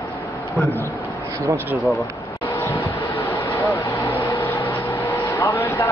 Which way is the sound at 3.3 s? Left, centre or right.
Left.